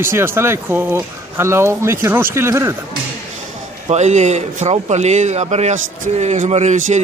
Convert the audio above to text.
Í síðasta leik og hann á mikið hrós skilið fyrir þetta. Bæði frábær lið að berjast eins og maður hefur séð.